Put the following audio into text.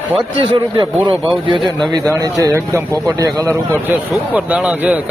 2500 રૂપિયા પૂરો ભાવ થયો છે. નવી ધાણી છે, એકદમ પોપટિયા કલર ઉપર છે, સુપર દાણા છે.